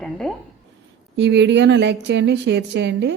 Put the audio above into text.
అండి. ఈ వీడియోను లైక్ చేయండి, షేర్ చేయండి.